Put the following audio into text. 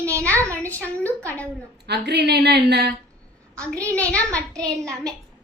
மனுஷங்களும் கடவுளும். அக்ரிணைனா என்ன? அக்ரிணைனா மற்ற எல்லாமே.